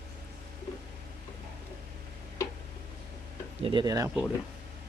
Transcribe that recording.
เดี๋ยวเดี๋ยวเดี๋ยวนะโผล่เดี๋ยว